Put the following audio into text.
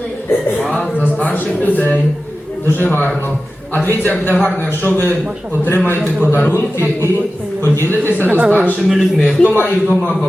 Два, за старших людей. Дуже гарно. А дивіться, як буде гарно, якщо ви отримаєте подарунки і поділитеся зі старшими людьми. Хто має вдома?